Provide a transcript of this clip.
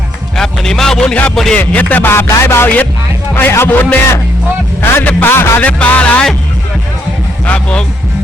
ครับมื้อนี้มาเอาบุญครับมื้อนี้เฮ็ดแต่บาปหลายเบาเฮ็ดไม่เอาบุญเนี่ย หาแต่ปลาหาแต่ปลาหลาย ครับผม